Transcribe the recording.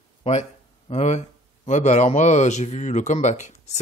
Ouais. Ouais, bah alors moi, j'ai vu le comeback.